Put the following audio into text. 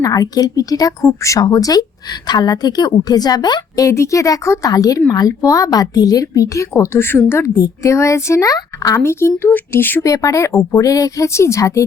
নারকেল পিঠেটা খুব সহজেই থালা থেকে উঠে যাবে। এদিকে দেখো তালের মালপোয়া বা তেলের পিঠে কত সুন্দর দেখতে হয়েছে না? আমি কিন্তু টিস্যু পেপারের ওপরে রেখেছি যাতে